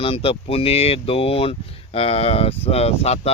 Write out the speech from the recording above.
नंतर पुणे, दौंड, Satara.